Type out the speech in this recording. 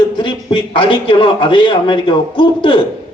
திருப்பி அடிக்கணும். அதே அமெரிக்காவை கூப்பிட்டு.